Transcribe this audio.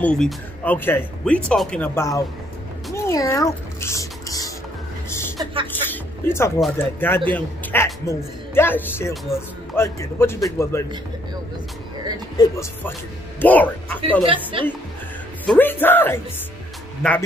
Movie. Okay, we talking about meow. We talking about that goddamn cat movie. That shit was fucking. What you think it was, baby? It was weird. It was fucking boring. I fell asleep 3 times. Not